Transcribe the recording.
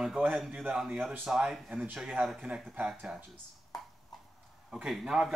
I'm going to go ahead and do that on the other side and then show you how to connect the PackTaches. Okay, now I've got